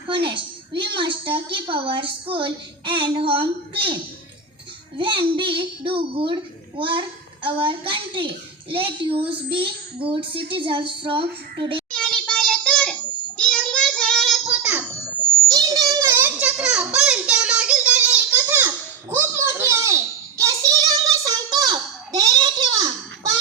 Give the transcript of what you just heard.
Honest. We must keep our school and home clean. When we do good work our country, let us be good citizens from today. आणि पाहिले तर तिरंगा झळाळत होता. तीन रंग, एक चक्र, पण त्या मागील दडलेली कथा खूप मोठी आहे. केसरी रंग सांगतो, धैर्य ठेवा.